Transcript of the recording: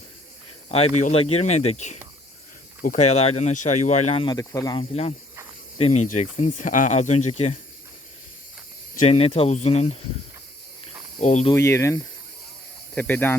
Ay bu yola girmedik, bu kayalardan aşağı yuvarlanmadık falan filan demeyeceksiniz. Aa, az önceki cennet havuzunun olduğu yerin tepeden.